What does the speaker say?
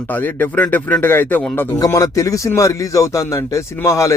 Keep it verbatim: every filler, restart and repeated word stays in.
ఉంటది. Different different గా అయితే ఉండదు. ఇంకా మన తెలుగు సినిమా రిలీజ్ అవుతుందంటే సినిమా హాల్.